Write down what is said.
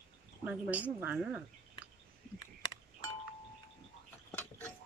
माथि माथि खानु न।